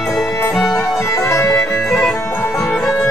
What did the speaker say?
(no speech)